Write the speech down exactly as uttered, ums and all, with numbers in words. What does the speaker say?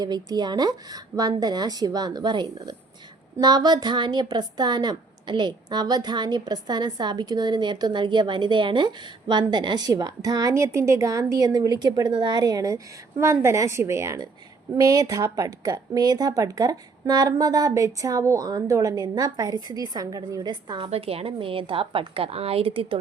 വ്യക്തിയാണ് വന്ദന ശിവ എന്ന് പറയുന്നത്. നവധാന്യ പ്രസ്ഥാനം അല്ലേ? നവധാന്യ പ്രസ്ഥാനം സ്ഥാപിക്കുന്നതിന് നേതൃത്വം നൽകിയ വനിതയാണ് വന്ദന ശിവ. ധാന്യത്തിന്റെ ഗാന്ധി എന്ന് വിളിക്കപ്പെടുന്നത് ആരെയാണ്? വന്ദന ശിവയാണ്. മേധ പട്കർ. മേധ പട്കർ നർമ്മദ ബച്ചാവോ ആന്തോളൻ എന്ന പരിസ്ഥിതി സംഘടനയുടെ സ്ഥാപകയാണ് മേധ പട്കർ. ആയിരത്തി.